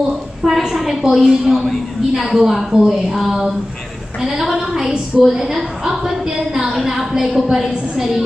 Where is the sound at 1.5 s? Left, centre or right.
Centre.